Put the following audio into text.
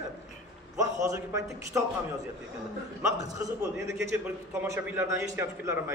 Va hozirgi paytda kitob ham yozyapti ekanlar. Man qiziq bo'ldi. Endi kecha bir tomoshabinlardan eshitgan fikrlarimni.